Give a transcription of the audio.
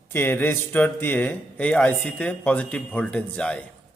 কে register দিয়ে এই আইসিতে positive voltage যায়।